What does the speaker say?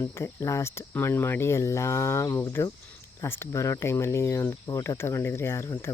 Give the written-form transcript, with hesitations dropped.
ಮತ್ತು ಲಾಸ್ಟ್ ಮಣ್ಣು ಮಾಡಿ ಎಲ್ಲ ಮುಗಿದು ಲಾಸ್ಟ್ ಬರೋ ಟೈಮಲ್ಲಿ ಒಂದು ಫೋಟೋ ತೊಗೊಂಡಿದ್ರು, ಯಾರು ಅಂತ.